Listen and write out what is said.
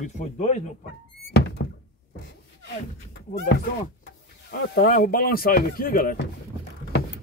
Foi dois, meu pai. Ai, vou dar só uma... Ah, tá, vou balançar ele aqui, galera.